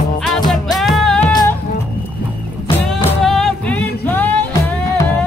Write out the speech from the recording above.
I said, power to the people.